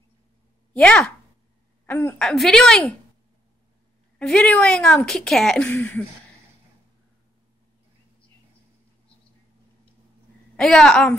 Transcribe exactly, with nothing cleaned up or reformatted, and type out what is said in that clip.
Yeah. I'm I'm videoing. I'm videoing um Kit Kat. I got um.